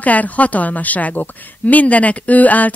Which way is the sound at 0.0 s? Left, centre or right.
Left.